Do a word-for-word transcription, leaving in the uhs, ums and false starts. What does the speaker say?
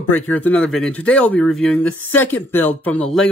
Break here with another video. Today I'll be reviewing the second build from the LEGO.